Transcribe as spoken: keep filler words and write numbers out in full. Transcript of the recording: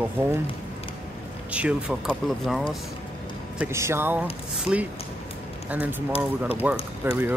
Go home, chill for a couple of hours, take a shower, sleep, and then tomorrow we gotta work very early.